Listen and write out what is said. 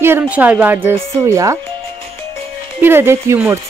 Yarım çay bardağı sıvı yağ, 1 adet yumurta.